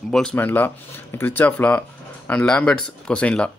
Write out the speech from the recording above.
Boltzmann law, Kirchhoff law and Lambert's cosine law.